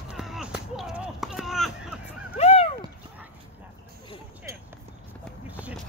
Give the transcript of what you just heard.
Woo!